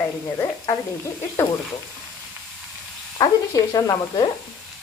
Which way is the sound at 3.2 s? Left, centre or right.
Left.